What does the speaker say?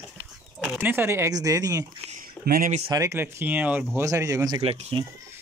इतने सारे एग्स दे दिए मैंने भी, सारे कलेक्ट किए हैं और बहुत सारी जगहों से कलेक्ट किए हैं।